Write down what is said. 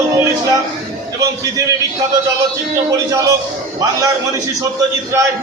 নজরুল ইসলাম এবং পৃথিবী বিখ্যাত চলচ্চিত্র পরিচালক বাংলার মনীষী সত্যজিৎ রায়।